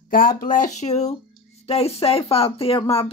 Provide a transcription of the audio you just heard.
God bless you. Stay safe out there, my